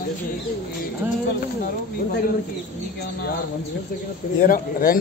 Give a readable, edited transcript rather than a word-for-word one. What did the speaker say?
ఎందుకు కలుస్తున్నారు? మీ భద్రతకి మీకేమన్నా?